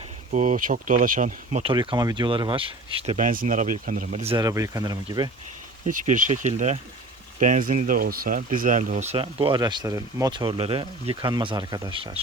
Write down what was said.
Bu çok dolaşan motor yıkama videoları var. İşte benzinli araba yıkanır mı, dizel araba yıkanır mı gibi. Hiçbir şekilde benzinli de olsa, dizel de olsa bu araçların motorları yıkanmaz arkadaşlar.